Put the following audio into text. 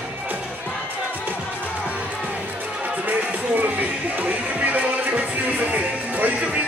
To make a fool of me. Or you could be the one to be confusing me. Or you could be.